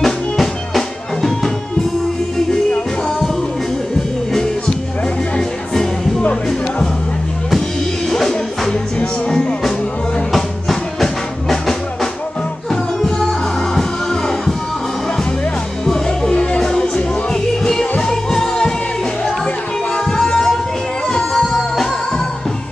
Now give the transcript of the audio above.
回头袂才知影，对真心对我。过去的恋情已经。